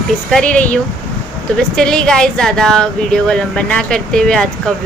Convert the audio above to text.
Practice कर ही रही हूँ। तो बस चलिए गाइस, ज़्यादा वीडियो को लंबा ना करते हुए आज का।